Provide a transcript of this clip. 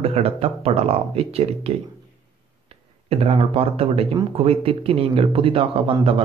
கடத்தப்படலாம், எச்சரிக்கை. என்று நாங்கள் பார்த்த விடையும், குவைத்திற்கு நீங்கள் புதிதாக வந்தவர்.